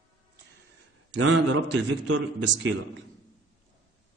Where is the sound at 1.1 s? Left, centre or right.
Right.